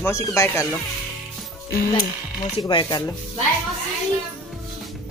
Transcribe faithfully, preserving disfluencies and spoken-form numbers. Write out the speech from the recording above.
मौसी को बाय कर लो, मौसी को बाय कर लो। बाय मौसी।